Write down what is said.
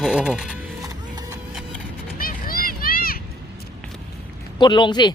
โอ้โห กดลงสิ